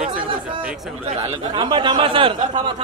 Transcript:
एक सेकंड, एक सेकंड. थांबा थांबा सर.